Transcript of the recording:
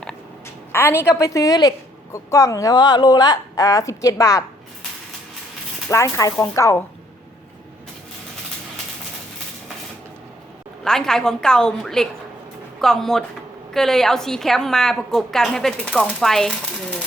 อันนี้ก็ไปซื้อเหล็กกล่องเฉพาะโลละ17 บาท ร้านขายของเก่า ร้านขายของเก่าเหล็กกล่องหมด ก็เลยเอาซีแคมมาประกบกันให้เป็นกล่องไฟ